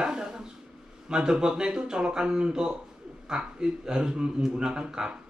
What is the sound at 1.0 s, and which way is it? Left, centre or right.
Speech, centre.